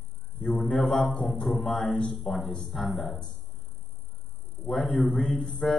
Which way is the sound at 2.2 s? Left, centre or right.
Centre.